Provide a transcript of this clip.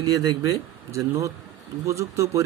মিলিয়ে দেখবে যে উপযুক্ত।